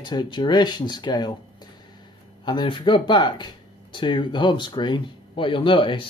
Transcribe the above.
Duration scale. And then if we go back to the home screen, what you'll notice